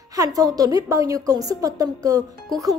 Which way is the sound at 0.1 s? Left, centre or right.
Right.